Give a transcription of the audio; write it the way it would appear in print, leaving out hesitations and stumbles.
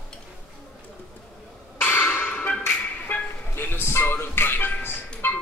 Minnesota Vikings.